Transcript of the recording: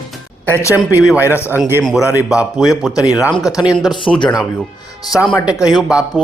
HMPV virus અંગે મોરારી બાપુએ પોતાની રામકથાની અંદર શું જણાવ્યું, શા માટે કહ્યું બાપુ?